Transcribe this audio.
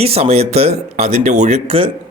ഈ സമയത്ത് അതിന്റെ ഒഴുക്ക്